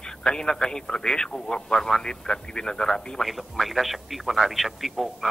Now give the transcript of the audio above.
कहीं ना कहीं प्रदेश को गौरवान्वित करती हुई नजर आती है, महिला शक्ति को, नारी शक्ति को।